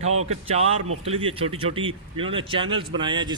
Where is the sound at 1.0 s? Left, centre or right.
Centre.